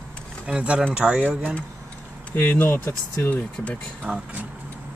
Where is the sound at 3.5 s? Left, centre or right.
Left.